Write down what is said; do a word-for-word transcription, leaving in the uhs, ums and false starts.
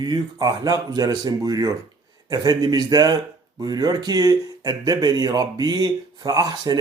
Büyük ahlak üzeresin buyuruyor. Efendimiz de buyuruyor ki eddebeni Rabbi fe ahsene.